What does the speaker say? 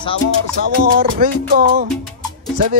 Sabor, sabor, rico. Se